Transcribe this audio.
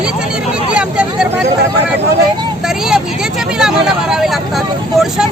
वीज निर्मिती आमच्या विदर्भात भरभराट होते, तरी या विजेचे बिल आम्हाला भरावे लागतात. कोळसा.